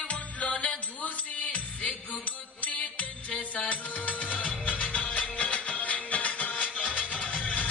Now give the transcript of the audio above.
ఒంట్లోనే దూసి సిగ్గు గుత్తి తెంచేశారు.